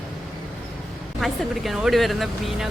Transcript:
പായസം കുടിക്കാൻ ഓടി വരുന്ന ബീന.